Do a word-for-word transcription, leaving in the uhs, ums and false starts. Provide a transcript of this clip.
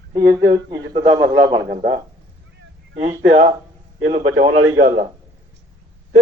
ایہہ چ عزت دا مسئلہ بن جاندا۔ عزت آ، ایہنوں بچاؤن والی گل آ۔